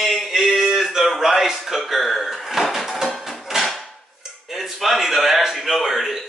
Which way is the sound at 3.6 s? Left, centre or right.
Centre.